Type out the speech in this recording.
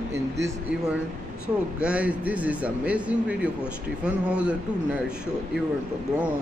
In this event. So guys, this is amazing video for Stjepan Hauser Tonight Show event program.